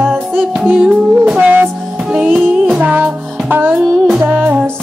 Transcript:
If you must leave, I'll understand.